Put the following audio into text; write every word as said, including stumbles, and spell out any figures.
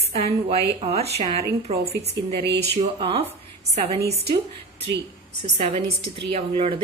And Y are sharing profits in the ratio of seven is to three. So seven is to three அவங்களோடது.